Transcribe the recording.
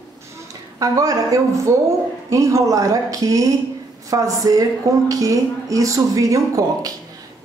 Agora eu vou enrolar aqui, fazer com que isso vire um coque.